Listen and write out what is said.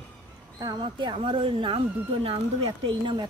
তা আমাকে আমার ওই নাম, দুটো নাম দেবে, একটা এই নাম।